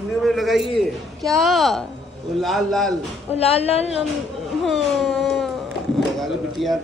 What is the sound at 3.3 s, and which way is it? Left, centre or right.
Speech, left.